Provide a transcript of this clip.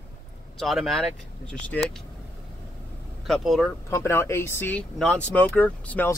It's automatic. It's your stick. Cup holder, pumping out AC, non-smoker, smells